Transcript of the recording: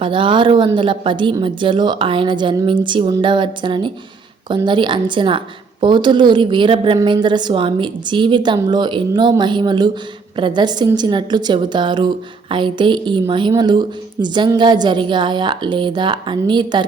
1610 మధ్యలో ఆయన జన్మించి ఉండవచ్చని కొందరి అంచనా. పోతులూరి వీరబ్రహ్మేంద్రస్వామి జీవితంలో ఎన్నో మహిమలు ప్రదర్శించినట్లు చెబుతారు. అయితే ఈ మహిమలు నిజంగా జరిగాయా లేదా అన్ని.